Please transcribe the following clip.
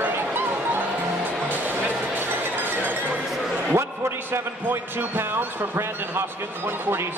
147.2 pounds for Brandon Hoskins, 140.